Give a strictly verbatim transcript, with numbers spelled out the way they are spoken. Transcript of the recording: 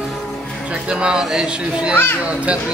Check them out, Ace Sushi and Grill, Tempe.